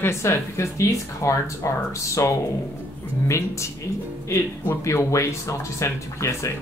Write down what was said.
Like I said, because these cards are so minty, it would be a waste not to send it to PSA.